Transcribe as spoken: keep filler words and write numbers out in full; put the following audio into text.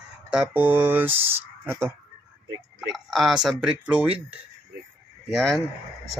Tapos, ano to? Brake, brake, Ah, sa brake fluid. Brake. Yan. Sa